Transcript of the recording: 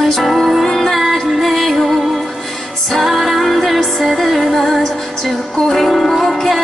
좋은 날이네요. 사람들 새들마저 즐겁고 행복해.